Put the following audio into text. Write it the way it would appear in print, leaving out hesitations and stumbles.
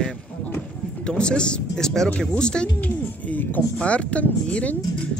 Entonces, espero que gusten y compartan, miren.